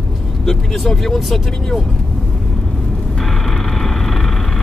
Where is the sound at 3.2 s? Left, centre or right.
Centre.